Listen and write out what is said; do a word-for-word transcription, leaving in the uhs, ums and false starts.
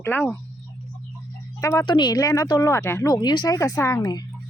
เรา แต่ว่าตัวนี้แล่นเอาตัวรอดเนี่ยลูกอยู่ไสก็สร้างเนี่ย